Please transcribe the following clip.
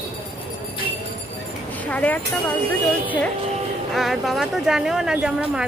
8:30 বাজতে চলছে, আর বাবা তো জানেও না যে আমরা।